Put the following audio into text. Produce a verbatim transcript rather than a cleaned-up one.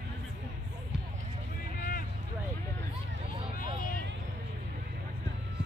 Right, but it's, you know, it's like.